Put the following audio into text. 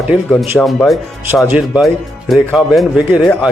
પાટીલ, ઘનશ્યામભાઈ, સાજીદભાઈ, રેખાબેન વગેરે.